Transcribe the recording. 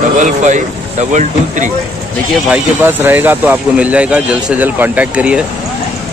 55223। देखिए भाई के पास रहेगा तो आपको मिल जाएगा, जल्द से जल्द कांटेक्ट करिए।